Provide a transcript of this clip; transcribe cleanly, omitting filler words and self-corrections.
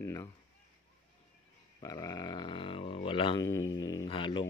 No? Para walang halong.